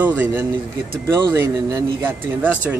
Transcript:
Building, and you get the building, and then you got the investor.